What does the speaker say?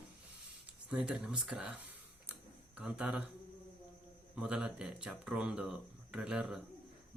ಸ್ನೇಹಿತರೆ ನಮಸ್ಕಾರ. ಕಾಂತಾರ ಮೊದಲ ಅಧ್ಯಾಯ ಚಾಪ್ಟರ್ 1 ಟ್ರೇಲರ್.